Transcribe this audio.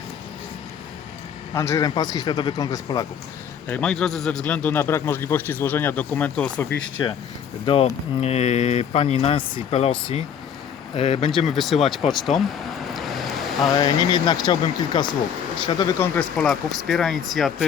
Andrzej Rępalski, Światowy Kongres Polaków. Moi drodzy, ze względu na brak możliwości złożenia dokumentu osobiście do pani Nancy Pelosi, będziemy wysyłać pocztą. Niemniej jednak chciałbym kilka słów. Światowy Kongres Polaków wspiera inicjatywę.